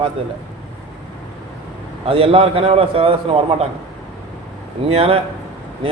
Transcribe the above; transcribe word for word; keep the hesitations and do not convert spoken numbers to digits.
பார்த்ததில்ல. அது எல்லாரும் கனவுல சரஸ்வரம் வரமாட்டாங்க. உண்மையான.